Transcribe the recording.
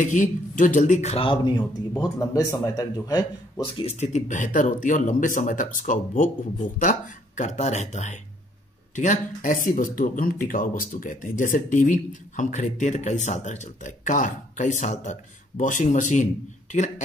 कि जो जल्दी खराब नहीं होती है, बहुत लंबे समय तक जो है उसकी स्थिति बेहतर होती है और लंबे समय तक उसका उपभोग उपभोक्ता करता रहता है, ठीक है। ऐसी वस्तुओं को हम टिकाऊ वस्तु कहते हैं। जैसे टीवी हम खरीदते हैं तो कई साल तक चलता है, कार कई साल तक, वॉशिंग मशीन, ठीक है ना।